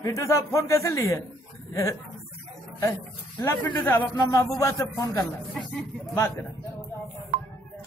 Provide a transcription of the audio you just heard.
पिंटू साहब फोन कैसे लिए? ला पिंटू साहब, अपना महबूबा से फोन कर ला, बात करा।